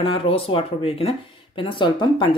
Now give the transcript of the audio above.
Rose water ഉപയോഗിക്കുന്നത്. പിന്നെ സ്വല്പം.